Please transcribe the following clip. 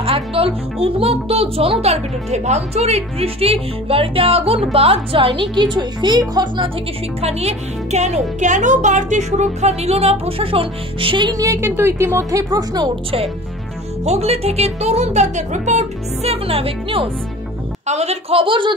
একদল উন্মত্ত জনতার বিরুদ্ধে। ভাঙচুর, দৃষ্টি, গাড়িতে আগুন, বাদ যায়নি কিছুই। সেই ঘটনা থেকে শিক্ষা নিয়ে কেন কেন বাড়তি সুরক্ষা নিল না প্রশাসন, সেই নিয়ে কিন্তু ইতিমধ্যেই প্রশ্ন উঠছে। হুগলি থেকে তরুণ তাদের রিপোর্ট, 7 আওয়েক নিউজ। আমাদের খবর।